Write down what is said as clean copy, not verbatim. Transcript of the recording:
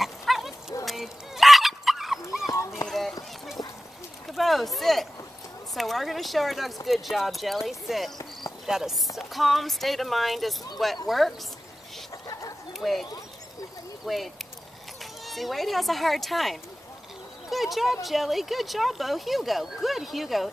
Wade. Leave it. Kabo, sit. So we're going to show our dogs, good job, Jelly, sit. That a calm state of mind is what works. Wade. Wade. See, Wade has a hard time. Good job, Jelly. Good job, Bo. Hugo. Good, Hugo.